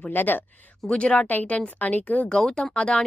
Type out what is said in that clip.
உள்ளது. குஜராத் டைட்டன்ஸ் அணிக்கு கௌதம் அதானி.